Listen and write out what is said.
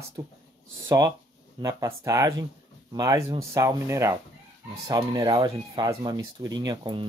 Só na pastagem, mais um sal mineral. No sal mineral a gente faz uma misturinha com